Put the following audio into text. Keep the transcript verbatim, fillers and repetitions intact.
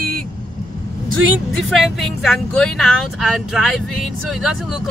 Doing different things and going out and driving, so it doesn't look